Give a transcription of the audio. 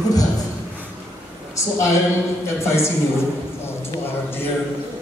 Could have. So I am advising you, to our dear